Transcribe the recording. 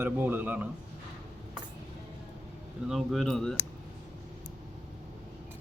ഓരോ ബോളുകളാണ്. പിന്നെ നമുക്ക് വരുന്നത്.